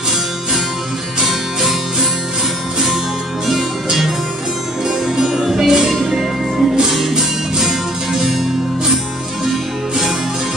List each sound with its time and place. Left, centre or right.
3.4 s music: centre
4.8 s music: centre